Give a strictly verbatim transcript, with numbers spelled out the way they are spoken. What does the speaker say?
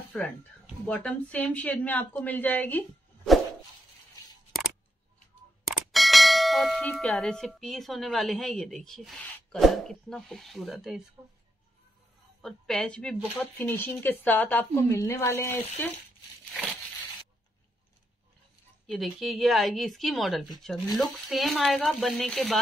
Front bottom same shade में आपको मिल जाएगी। बहुत ही प्यारे से पीस होने वाले हैं। ये देखिए कलर कितना खूबसूरत है इसका, और पैच भी बहुत फिनिशिंग के साथ आपको मिलने वाले हैं इसके। ये देखिए ये आएगी इसकी model picture, look same आएगा बनने के बाद।